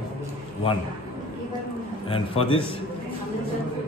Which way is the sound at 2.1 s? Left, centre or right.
Centre.